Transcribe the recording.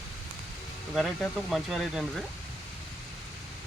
Variety అయితే ఒక మంచి వెరైటీ అండి ఇది.